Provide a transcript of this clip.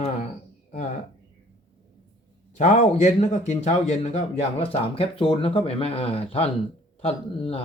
เช้าเย็นนะครับกินเช้าเย็นนะครับ อย่างละ3แคปซูลนะครับเห็นไหมท่าน